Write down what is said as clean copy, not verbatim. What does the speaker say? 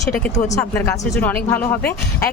সেটা কিন্তু হচ্ছে আপনার গাছের জন্য অনেক ভালো হবে।